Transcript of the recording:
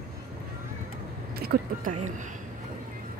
Ikot po tayo.